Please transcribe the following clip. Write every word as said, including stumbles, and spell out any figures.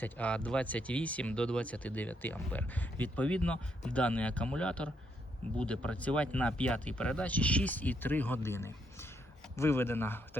А двадцять вісім до двадцяти дев'яти ампер. Відповідно, даний акумулятор буде працювати на п'ятій передачі шість і три години. Виведена.